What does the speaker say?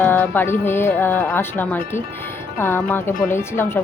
বাড়ি হয়ে আসলাম আর কি। মাকে বলেইছিলাম সব।